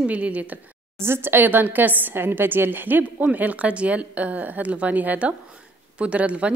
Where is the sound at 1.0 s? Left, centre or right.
Right.